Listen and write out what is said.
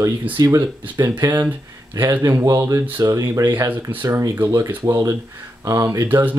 So you can see where it's been pinned. It has been welded, so if anybody has a concern, you go look, it's welded. It does